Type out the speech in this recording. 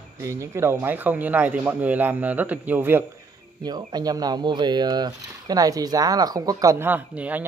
Thì những cái đầu máy không như này thì mọi người làm rất được nhiều việc. Nhiều anh em nào mua về cái này thì giá là không có cần ha. Thì anh.